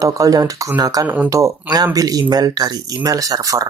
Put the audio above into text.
Protokol yang digunakan untuk mengambil email dari email server.